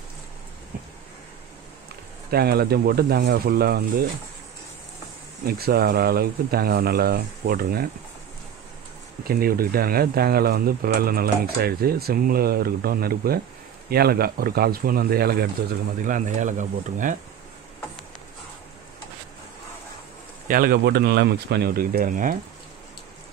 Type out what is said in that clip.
தேங்காய் எல்லாத்தையும் போட்டு தேங்காய் ஃபுல்லாக வந்து மிக்ஸ் ஆகிற அளவுக்கு தேங்காய் நல்லா போட்டுருங்க. கிண்டி விட்டுக்கிட்டே இருங்க. தேங்காயில் வந்து இப்போ வெல்லம் நல்லா மிக்ஸ் ஆகிடுச்சு. சிம்மில் இருக்கட்டும் நெருப்பு. ஏலக்காய் ஒரு 1/4 ஸ்பூன் அந்த ஏலக்காய் எடுத்து வச்சுருக்கேன் பார்த்தீங்களா, அந்த ஏலக்காய் போட்டுருங்க. ஏலக்காய் போட்டு நல்லா மிக்ஸ் பண்ணி விட்டுக்கிட்டே இருங்க.